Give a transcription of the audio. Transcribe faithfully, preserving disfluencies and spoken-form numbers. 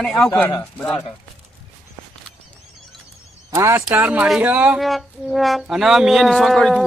અને આવું કરી બધા. હા, સ્ટાર મારી હ અને મેં નિશાન કર્યું તું.